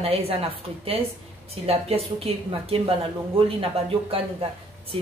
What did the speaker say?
Na ye eza na friteuse tilapia. Soki makemba nalongoli, na bandi okalinga.